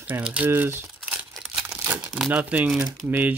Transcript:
Fan of his. But nothing major.